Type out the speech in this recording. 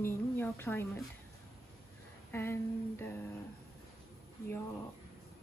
Your climate and your